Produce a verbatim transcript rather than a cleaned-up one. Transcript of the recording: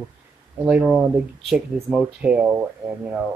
And later on, they check this motel, and, you know,